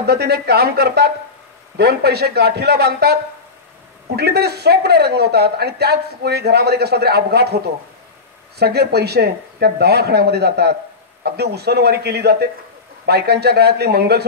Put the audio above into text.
पद्धतीने काम करतात, दोन पैसे गाठीला बांधतात, कुठली तरी स्वप्न रंगवतात आणि त्याच वेळी घरामध्ये कसला तरी अपघात होतो, सगळे पैसे त्या दवाखान्यामध्ये जातात. अगदी उसनवारी केली जाते, बायकांच्या गळ्यातली मंगलसूत्र.